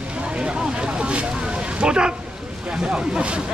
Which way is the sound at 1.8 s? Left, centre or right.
Right.